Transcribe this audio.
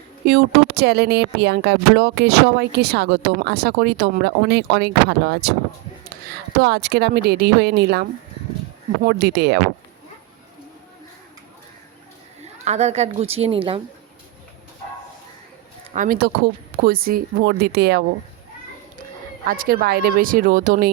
YouTube চ্যানেলে প্রিয়াঙ্কা ব্লগে সবাইকে স্বাগতম। আশা করি তোমরা অনেক অনেক ভালো আছো। তো আজকের আমি রেডি হয়ে নিলাম, ভোট দিতে যাব। আধার কার্ড গুছিয়ে নিলাম। আমি তো খুব খুশি, ভোট দিতে যাব। আজকের বাইরে বেশি রোদও নেই।